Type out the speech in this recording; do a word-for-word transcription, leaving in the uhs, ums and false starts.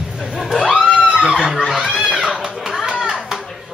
Good thing you remember.